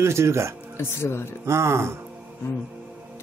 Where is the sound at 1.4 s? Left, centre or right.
Right.